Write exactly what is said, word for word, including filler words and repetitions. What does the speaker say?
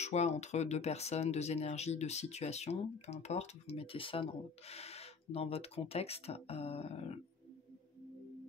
Choix entre deux personnes, deux énergies, deux situations, peu importe, vous mettez ça dans, dans votre contexte. Euh,